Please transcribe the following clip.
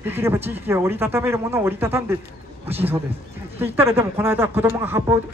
できれば地域が折りたためるものを折りたたんでほしいそうです。って言ったら、でもこの間子供が葉っぱを